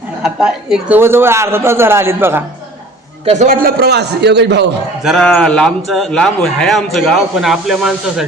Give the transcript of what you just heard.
आता एक जवळजवळ अर्धा तास झाला आलेत बघा. कसं वाटलं प्रवास योगेश भाऊ? जरा लांबचा लांब आहे आमचं गाव, पण आपल्या माणसासाठी.